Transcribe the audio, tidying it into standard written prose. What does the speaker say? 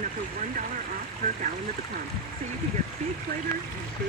Up to $1 off per gallon at the pump, so you can get big flavor and big.